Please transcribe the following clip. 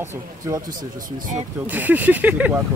Tu vois, tu sais, je suis sûr que tu es au courant. C'est quoi?